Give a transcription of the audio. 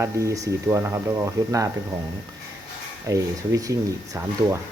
D 4ตัวนะครับ แล้วก็ชุดหน้าเป็นของ ไอ้ switching อีก 3 ตัว